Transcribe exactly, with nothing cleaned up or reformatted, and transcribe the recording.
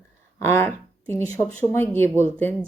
আর তিনি সবসময় গিয়ে বলতেন।